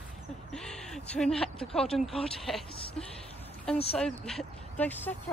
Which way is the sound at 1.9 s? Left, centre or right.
Centre.